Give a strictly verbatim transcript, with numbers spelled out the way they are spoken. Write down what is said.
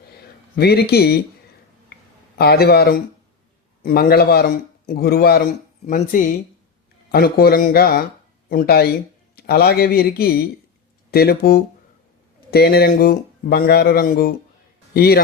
వీరికి ఆదివారం, మంగళవారం, గురువారం మంచి అనుకూలంగా ఉంటాయి. అలాగే వీరికి తెలుపు, తేనె రంగు, బంగారు రంగు ఈ.